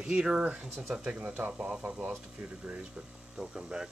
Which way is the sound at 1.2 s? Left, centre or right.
Right.